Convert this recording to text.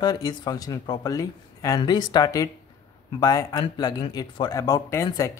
Is functioning properly and restart it by unplugging it for about 10 seconds.